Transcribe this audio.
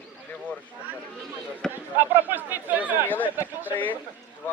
Ліворуч тепер. А пропустіть цей м'яч! Зрозуміли? Три, два.